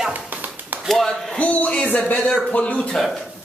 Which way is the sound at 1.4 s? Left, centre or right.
Left.